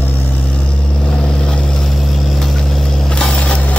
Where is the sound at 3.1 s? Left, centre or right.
Centre.